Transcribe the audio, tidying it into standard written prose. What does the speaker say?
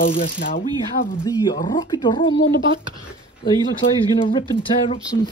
Progress now. We have the Rocket Ron on the back. He looks like he's going to rip and tear up some